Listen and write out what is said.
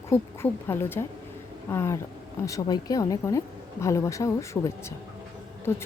খুব খুব ভালো যায়। আর সবাইকে অনেক অনেক ভালোবাসা ও শুভেচ্ছা। তো।